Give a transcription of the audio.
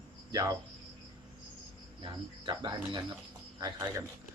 ยาว งานจับได้เหมือนกันครับคล้ายๆกัน